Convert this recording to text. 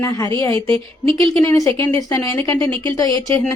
హరి అయితే నిఖిల్కి నేను సెకండ్ ఇస్తాను, ఎందుకంటే నిఖిల్తో ఏది చేసినా.